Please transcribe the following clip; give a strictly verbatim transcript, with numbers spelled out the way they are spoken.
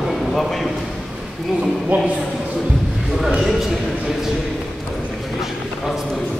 Обоюдно. Ну, он.